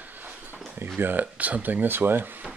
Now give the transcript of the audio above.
You've got something this way.